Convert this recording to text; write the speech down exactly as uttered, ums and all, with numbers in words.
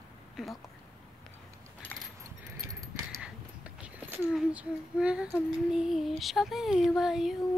I'm awkward. Put your arms around me, show me what you.